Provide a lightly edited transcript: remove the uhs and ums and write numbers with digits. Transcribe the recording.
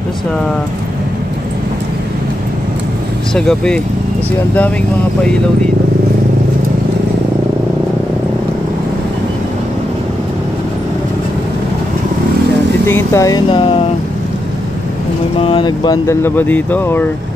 Sa gabi kasi ang daming mga pailaw dito. Yan, titingin tayo na kung may mga nagbandal na ba dito or